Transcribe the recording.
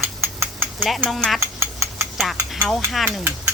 และน้องนัท จากเฮา51